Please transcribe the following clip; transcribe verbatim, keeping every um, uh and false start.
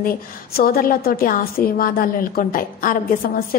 సోదరులతోటి ఆస్తి వివాదాలు నెలకొంటాయి. ఆరోగ్య సమస్యలు.